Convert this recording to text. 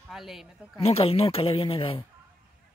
A ley me tocaba. Nunca, nunca le había negado.